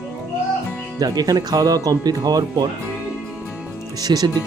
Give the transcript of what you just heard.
যাক, এখানে খাওয়া দাওয়া কমপ্লিট হওয়ার পর শেষের দিকে।